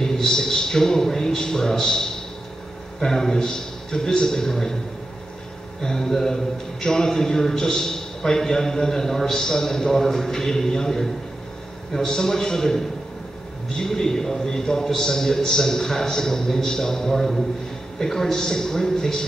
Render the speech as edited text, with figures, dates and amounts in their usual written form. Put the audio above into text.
1986, Joe arranged for us, families, to visit the garden. And Jonathan, you were just quite young then, and our son and daughter were even younger. You know, so much for the beauty of the Dr. Sun Yat-sen Classical Ming-style garden. The garden's just a great place.